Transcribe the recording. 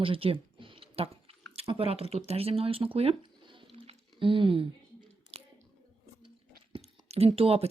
Житті. Так, оператор тут теж зі мною смакує. Він топить.